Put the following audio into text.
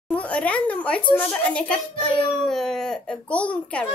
Moet een random item hebben en ik heb een golden carrot.